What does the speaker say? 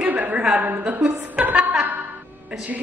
I've ever had one of those. A chicken.